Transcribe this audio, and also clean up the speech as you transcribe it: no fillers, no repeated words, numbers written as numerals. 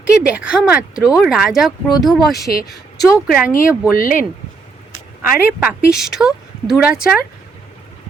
দেখা মাত্র রাজা ক্রোধবশে চোখ রাঙিয়ে বললেন, আরে পাপিষ্ঠ, দুরাচার!